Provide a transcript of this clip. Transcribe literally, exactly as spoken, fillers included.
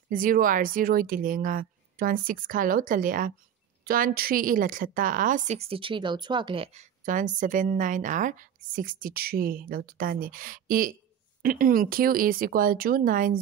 Zero are zero i ti leh nga chuan six kha lo tla leh a, chuan three i la thla ta a, sixty three lo chhuak leh chuan seven nine are sixty three lo ti ta a ni. Ih Q is equal to nine.